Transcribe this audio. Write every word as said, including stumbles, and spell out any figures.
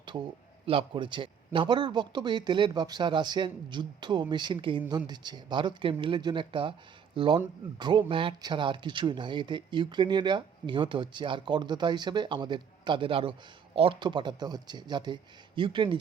লাভ করেছে। নাভারোর বক্তব্য, এই তেলের ব্যবসা রাশিয়ান যুদ্ধ মেশিনকে ইন্ধন দিচ্ছে। ভারত ক্রেমলিনের জন্য একটা লন্ড্রোম্যাট ছাড়া আর কিছুই নয়। এতে ইউক্রেনীয়রা নিহত হচ্ছে, আর করদাতা হিসেবে আমাদের তাদের আরও অর্থ পাঠাতে হচ্ছে যাতে ইউক্রেন।